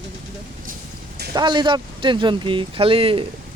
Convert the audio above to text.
তাহলে তার টেনশন কি, খালি।